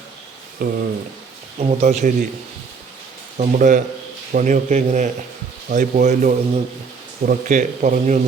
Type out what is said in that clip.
മൂത്താശ്ശേരി നമ്മുടെ പണിയൊക്കെ ഇങ്ങനെ ആയിപ്പോയല്ലോ എന്ന് ഉറക്കെ പറഞ്ഞു എന്ന്.